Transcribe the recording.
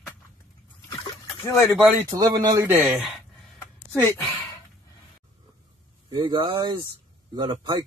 See you later, buddy. To live another day. Sweet. Hey guys, we got a pike.